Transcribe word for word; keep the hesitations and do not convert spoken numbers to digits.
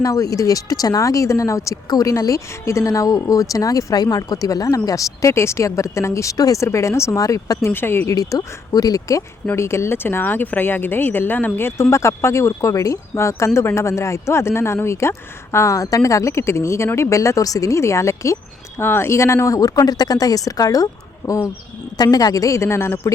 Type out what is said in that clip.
ನಾವು ಇದು ಎಷ್ಟು ಚೆನ್ನಾಗಿ ಇದನ್ನು ನಾವು ಚಿಕ್ಕ ಊರಿನಲ್ಲಿ ಇದನ್ನು ನಾವು ಚೆನ್ನಾಗಿ ಫ್ರೈ ಮಾಡ್ಕೋತೀವಲ್ಲ, ನಮಗೆ ಅಷ್ಟೇ ಟೇಸ್ಟಿಯಾಗಿ ಬರುತ್ತೆ. ನಂಗೆ ಇಷ್ಟು ಹೆಸರು ಬೇಳೆನೂ ಸುಮಾರು ಇಪ್ಪತ್ತು ನಿಮಿಷ ಹಿಡೀತು ಹುರಿಲಿಕ್ಕೆ. ನೋಡಿ, ಈಗೆಲ್ಲ ಚೆನ್ನಾಗಿ ಫ್ರೈ ಆಗಿದೆ. ಇದೆಲ್ಲ ನಮಗೆ ತುಂಬ ಕಪ್ಪಾಗಿ ಹುರ್ಕೋಬೇಡಿ, ಕಂದು ಬಣ್ಣ ಬಂದರೆ ಆಯಿತು. ಅದನ್ನು ನಾನು ಈಗ ತಣ್ಣಗಾಗ್ಲಿಕ್ಕೆ ಇಟ್ಟಿದ್ದೀನಿ. ಈಗ ನೋಡಿ, ಬೆಲ್ಲ ತೋರಿಸಿದ್ದೀನಿ, ಇದು ಯಾಲಕ್ಕಿ. ಈಗ ನಾನು ಹುರ್ಕೊಂಡಿರ್ತಕ್ಕಂಥ ಹೆಸರು ಕಾಳು ತಣ್ಣಗಾಗಿದೆ. ಇದನ್ನು ನಾನು ಪುಡಿ.